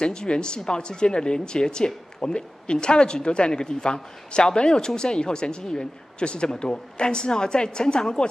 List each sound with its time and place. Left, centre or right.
0.0 s speech: left